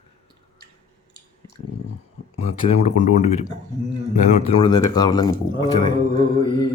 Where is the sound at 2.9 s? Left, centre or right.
Left.